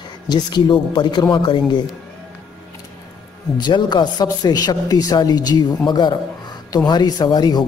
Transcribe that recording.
जिसकी लोग परिक्रमा करेंगे। जल का सबसे शक्तिशाली जीव मगर तुम्हारी सवारी होगी।